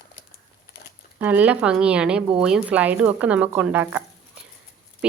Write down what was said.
നല്ല ഭംഗിയാണ്. ബോയും സ്ലൈഡും ഒക്കെ നമുക്കുണ്ടാക്കാം.